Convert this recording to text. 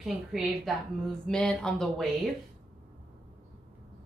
Can create that movement on the wave.